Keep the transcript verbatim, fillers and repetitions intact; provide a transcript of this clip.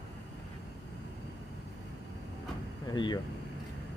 Aí, ó.